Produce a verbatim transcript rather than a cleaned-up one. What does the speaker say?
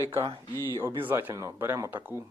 І обов'язково беремо таку.